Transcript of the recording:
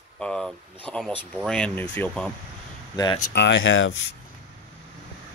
Almost brand new fuel pump that I have.